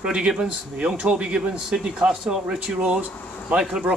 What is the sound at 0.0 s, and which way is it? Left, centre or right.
A man's voice, centre.